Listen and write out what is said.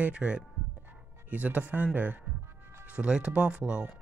Patriot. He's a defender. He's related to Buffalo.